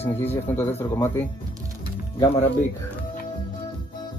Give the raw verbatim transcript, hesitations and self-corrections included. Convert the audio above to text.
Συνεχίζει, αυτό είναι το δεύτερο κομμάτι. Gamma Big.